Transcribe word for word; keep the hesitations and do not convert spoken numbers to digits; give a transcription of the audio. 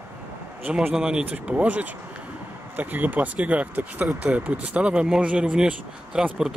Że można na niej coś położyć, takiego płaskiego jak te, te płyty stalowe, może również transportować.